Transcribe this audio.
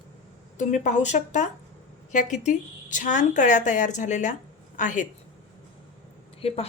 तुम्ही पाहू शकता ह्या किती छान कळ्या तयार झालेल्या आहेत. हे पहा.